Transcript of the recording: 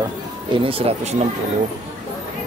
Ini 160.